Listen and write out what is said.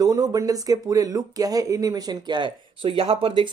दोनों बंडल्स के पूरे लुक क्या है, एनिमेशन क्या है। सो यहाँ पर देख